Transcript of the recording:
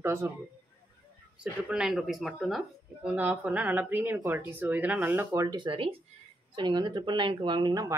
புட்டாஸும் இருக்கும். So 999 rupees மட்டும்தான். இப்போ வந்து ஆஃபர்லாம் நல்லா premium quality. So இதெல்லாம் நல்ல quality sorry. So நீங்கள் வந்து 999க்கு வாங்கினீங்கன்னா.